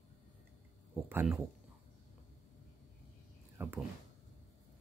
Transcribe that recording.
6,600 ครับผม